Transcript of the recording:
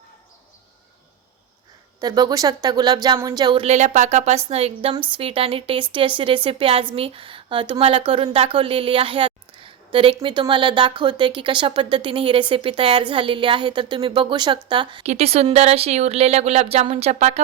तर बघू शकता, गुलाबजामुनच्या उरलेल्या पाकापासून एकदम स्वीट आणि टेस्टी अशी रेसिपी आज मी तुम्हाला करून दाखवलेली आहे. तर एक मी तुम्हाला दाखवते की कशा पद्धतीने ही रेसिपी तयार झालेली आहे. तर तुम्ही बघू शकता किती सुंदर अशी उरलेल्या गुलाबजामुनच्या पाका.